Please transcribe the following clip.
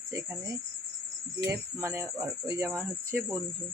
এখানে দিয়ে মানে ওই যে আমার হচ্ছে বন্ধু।